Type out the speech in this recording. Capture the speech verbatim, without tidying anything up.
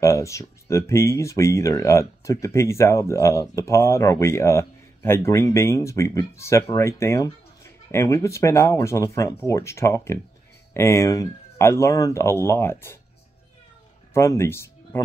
uh, the peas. We either uh, took the peas out of the, uh, the pot, or we uh, had green beans. We would separate them, and we would spend hours on the front porch talking. And I learned a lot from these. From